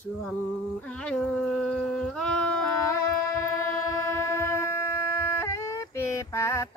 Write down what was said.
Sương ái ơi. ꞌPi pá